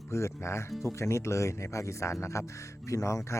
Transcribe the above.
พืชนะทุกชนิดเลยในภาคอีสานนะครับ พี่น้องถ้า